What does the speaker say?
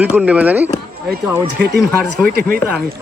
তুই কোন টিমে জানি? এই তো, ও যে টিম হারছে ওই টিমেই তো আমি।